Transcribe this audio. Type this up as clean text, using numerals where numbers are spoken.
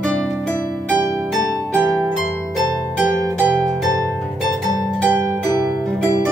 (no speech)